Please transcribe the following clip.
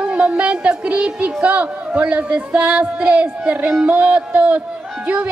Un momento crítico por los desastres, terremotos, lluvias.